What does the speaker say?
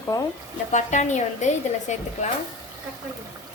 இந்த பட்டாணியை வந்து இதில் சேர்த்துக்கலாம். கட் பண்ணி.